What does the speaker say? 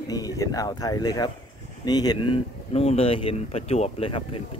นี่เห็นอ่าวไทยเลยครับ นี่เห็นนู่นเลยเห็นประจวบเลยครับเห็นประ